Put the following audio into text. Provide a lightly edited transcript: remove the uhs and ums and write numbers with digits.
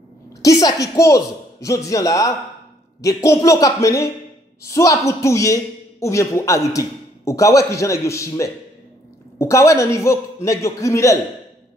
Kisa ki koz jodi an la a, gen konplo k ap mennen, swa pou touye oubyen pou arete? Ou ka wè kijan nèg yo chimè. Ou ka wè nan nivo nèg yo kriminèl.